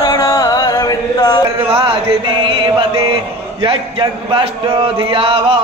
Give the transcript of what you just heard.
सर्वाजिनीपते यज्ञ धिया।